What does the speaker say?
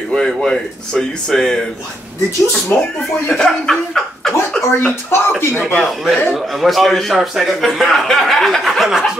Wait, wait. So you saying? What? Did you smoke before you came here? What are you talking about, man? What's the sharp said in my mouth?